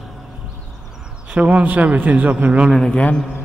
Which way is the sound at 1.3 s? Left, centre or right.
Centre.